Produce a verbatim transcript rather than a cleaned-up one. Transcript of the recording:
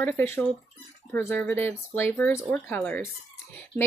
Artificial preservatives, flavors, or colors.